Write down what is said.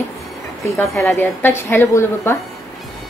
टीका फैला दिया। तक्ष हेलो बोलो बब्बा।